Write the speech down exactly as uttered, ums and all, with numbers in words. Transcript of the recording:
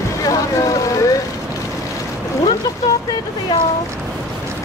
오른쪽도 하트 해주세요.